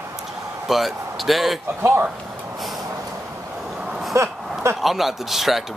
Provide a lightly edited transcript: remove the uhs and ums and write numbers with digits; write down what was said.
But today, a car. I'm not the distracted.